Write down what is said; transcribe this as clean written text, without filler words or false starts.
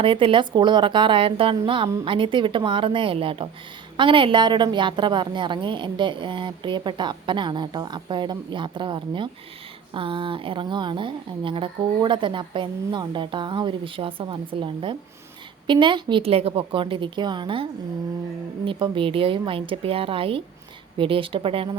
അറിയത്തില്ല, സ്കൂൾ തുറക്കാറായതാണെന്ന് അനിയത്തി വിട്ട് മാറുന്നേ ഇല്ല കേട്ടോ. അങ്ങനെ എല്ലാവരോടും യാത്ര പറഞ്ഞിറങ്ങി. എന്റെ പ്രിയപ്പെട്ട അപ്പനാണ് കേട്ടോ. അപ്പയോടും യാത്ര പറഞ്ഞു ഇറങ്ങുവാണ്. ഞങ്ങളുടെ കൂടെ തന്നെ അപ്പ എന്നും ഉണ്ട് കേട്ടോ. ആ ഒരു വിശ്വാസം മനസ്സിലുണ്ട്. പിന്നെ വീട്ടിലേക്ക് പൊയ്ക്കൊണ്ടിരിക്കുവാണ്. ഇനിയിപ്പം വീഡിയോയും വൈൻഡപ്പ് ചെയ്യാറായി. വീഡിയോ ഇഷ്ടപ്പെടുകയാണെന്ന്.